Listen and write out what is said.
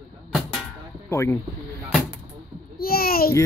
Boing. Yay!